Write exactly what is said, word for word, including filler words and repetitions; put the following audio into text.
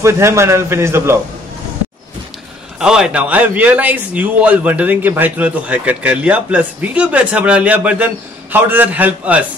With him and I'll finish the vlog. Alright, now I realize you all wondering कि भाई तूने तो hair cut कर लिया, plus video भी अच्छा बना लिया, but then how does that help us?